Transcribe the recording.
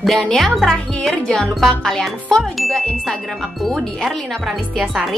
Dan yang terakhir, jangan lupa kalian follow juga Instagram aku di Erlina Pranistiasari.